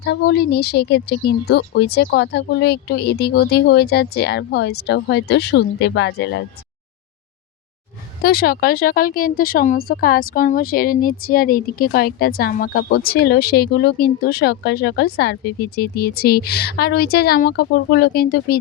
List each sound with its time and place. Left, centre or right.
0.0 s speech: left
8.2 s speech: left